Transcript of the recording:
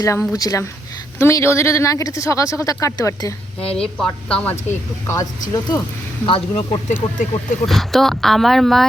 বুঝলাম বুঝলাম। তুমি রোদে রোদে না কেটে তো সকাল সকাল তা কাটতে পারতে। হ্যাঁ রে পারতাম, আজকে একটু কাজ ছিল তো, কাজগুলো করতে করতে করতে করতে। তো আমার মা।